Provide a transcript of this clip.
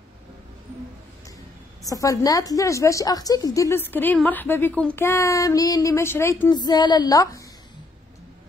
صافي البنات، اللي عجبها شي article دير له screen. مرحبا بكم كاملين، اللي ما شريت نزاله لا.